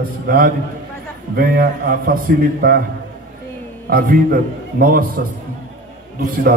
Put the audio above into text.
Cidade venha a facilitar a vida nossa, do cidadão.